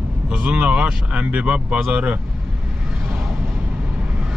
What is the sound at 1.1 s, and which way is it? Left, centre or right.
Speech, right.